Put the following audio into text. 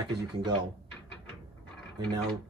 As you can go. And now